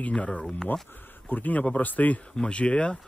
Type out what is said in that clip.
Nėra raumuo. Krūtinė paprastai mažėja.